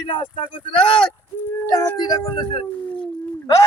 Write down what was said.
নাস্তা করছে রে, টাকা করতেছে।